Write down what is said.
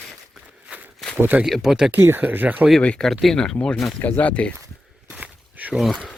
По таких жахливих картинах можна сказати, що.